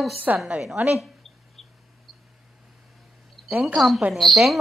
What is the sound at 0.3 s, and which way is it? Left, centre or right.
Speech, right.